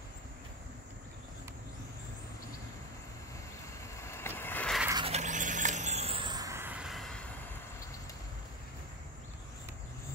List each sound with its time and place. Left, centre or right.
3.9 s vehicle: centre
4.8 s squeal: right; by 7.2 s centre